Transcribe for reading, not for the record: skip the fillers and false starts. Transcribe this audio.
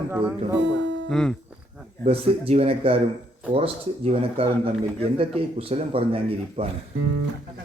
പോയിട്ടുണ്ട്. ബസ് ജീവനക്കാരും ഫോറസ്റ്റ് ജീവനക്കാരും തമ്മിൽ എന്തൊക്കെ കുശലം പറഞ്ഞങ്ങിരിപ്പാണ്.